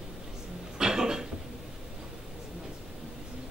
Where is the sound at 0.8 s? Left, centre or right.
Right.